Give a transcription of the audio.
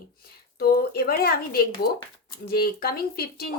তো এবারে আমি দেখব যে কামিং 15।